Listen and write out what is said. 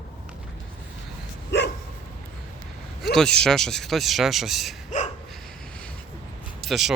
Хтось ще щось, хтось ще щось. Це що?